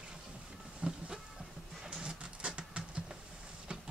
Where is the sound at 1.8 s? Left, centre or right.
Centre.